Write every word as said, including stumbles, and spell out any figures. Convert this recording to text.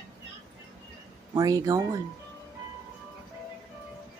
Where are you going?